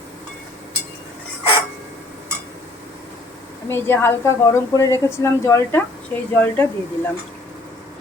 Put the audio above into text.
আমি এই যে হালকা গরম করে রেখেছিলাম জলটা, সেই জলটা দিয়ে দিলাম।